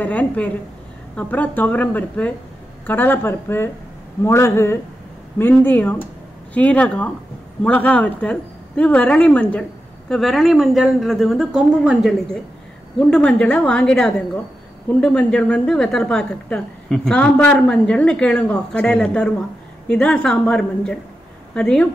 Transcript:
பேர். அப்புறம் துவரம்பருப்பு, கடலைப்பருப்பு, மிளகு, வெந்தயம், சீரகம், மிளகா வத்தல், இது விரலி மஞ்சள். இந்த விரலி மஞ்சள்ன்றது வந்து கொம்பு மஞ்சள். இது குண்டு மஞ்சளை வாங்கிடாதேங்கோ. குண்டு மஞ்சள் வந்து வெத்தலை பாக்கிட்ட சாம்பார் மஞ்சள்னு கேளுங்கோ, கடையில் தருவான். இதுதான் சாம்பார் மஞ்சள். அதையும்.